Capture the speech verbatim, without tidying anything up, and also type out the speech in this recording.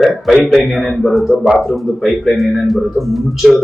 Pipe line ಏನೇನ್ ಬರುತ್ತೋ, bathroom pipe line ಏನೇನ್ ಬರುತ್ತೋ ಮುಂಚೆ.